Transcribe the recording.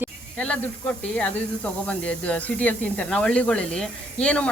ಎಲ್ಲ ದುಡ್ಡು ಕೊಟ್ಟು ಅದು ಇದು ತೊಗೊಬಂದು ಸಿಟಿಯಲ್ಲಿ ತಿಂತಾರೆ. ನಾವು ಹಳ್ಳಿಗಳಲ್ಲಿ ಏನು.